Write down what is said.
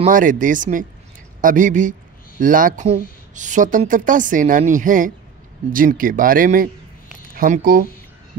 हमारे देश में अभी भी लाखों स्वतंत्रता सेनानी हैं जिनके बारे में हमको।